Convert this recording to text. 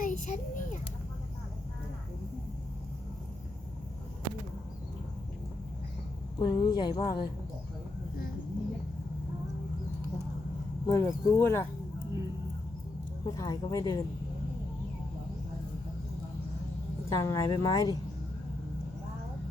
ฉันเนี่ย วันนี้ใหญ่มากเลย เหมือนแบบรู้นะ ไม่ถ่ายก็ไม่เดิน จางไงใบไม้ดิ